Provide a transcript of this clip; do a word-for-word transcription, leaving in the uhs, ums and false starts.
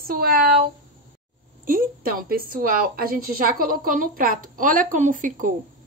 Pessoal, então, pessoal, a gente já colocou no prato. Olha como ficou.